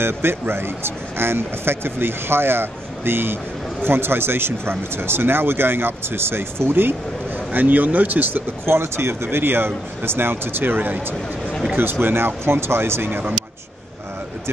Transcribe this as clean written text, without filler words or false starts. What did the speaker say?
Bit rate and effectively higher the quantization parameter. So now we're going up to say 40, and you'll notice that the quality of the video has now deteriorated because we're now quantizing at a much